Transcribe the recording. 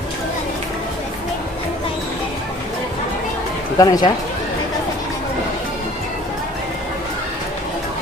Magkano siya?